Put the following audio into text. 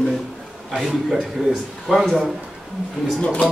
Tumeahidi kuyatekeleza. Kwanza tumesema kwamba